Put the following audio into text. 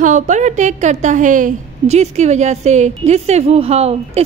हाओ पर अटैक करता है, जिसकी वजह से जिससे वू हाओ।